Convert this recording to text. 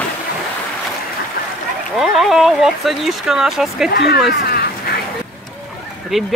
О, вот санишка наша скатилась. Ребята.